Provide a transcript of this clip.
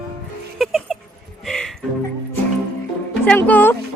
Shankhu.